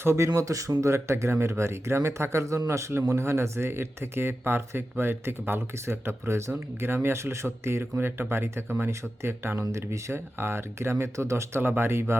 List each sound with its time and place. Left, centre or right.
0.0 s speech: right